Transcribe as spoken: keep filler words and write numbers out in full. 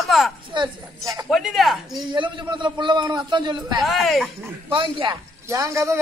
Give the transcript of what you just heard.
ஆமா. சரி சரி சரி. ஒண்ணுதா. நீ எலுமிச்சை பழத்துல புள்ள வாங்கணும் அதான் சொல்லுவேன். வாங்கியா என் கதை.